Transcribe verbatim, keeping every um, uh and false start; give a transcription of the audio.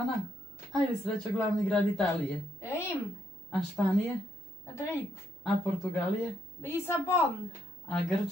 Ana, ajde srećo, glavni grad Italije. Rim. A Španije? Madrid. A Portugalije? Lisabon. A Grčke?